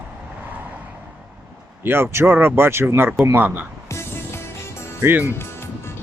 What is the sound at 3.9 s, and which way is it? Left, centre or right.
Music, left.